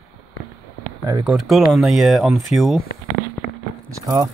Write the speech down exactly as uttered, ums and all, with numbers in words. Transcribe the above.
Very good. Good on the uh, on the fuel. This car.